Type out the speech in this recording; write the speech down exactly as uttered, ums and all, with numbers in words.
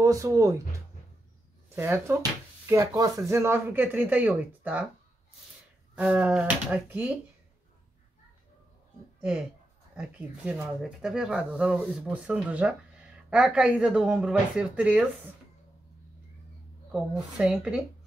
Pescoço oito, certo? Porque a costa dezenove, porque é trinta e oito, tá? Ah, aqui, é, aqui dezenove, aqui tava errado, eu tava esboçando já. A caída do ombro vai ser três, como sempre.